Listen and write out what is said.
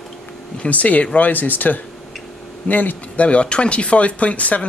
You can see it rises to nearly, there we are, 25.7